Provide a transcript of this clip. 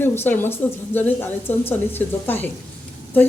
उसळ मस्त झणझणीत आणि चणचणीत शिजत आहे. तर.